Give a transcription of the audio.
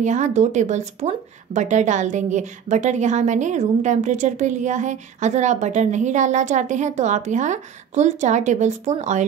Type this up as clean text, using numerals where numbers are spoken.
यहाँ 2 tablespoon butter डाल देंगे। बटर यहाँ मैंने रूम टेम्परेचर पे लिया है। अगर आप बटर नहीं डालना चाहते हैं तो आप यहाँ कुल 4 टेबलस्पून ऑयल।